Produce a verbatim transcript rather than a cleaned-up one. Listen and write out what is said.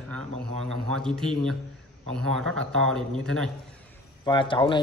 À, bông hoa ngọc hoa chỉ thiên nha, bông hoa rất là to đẹp như thế này. Và chậu này.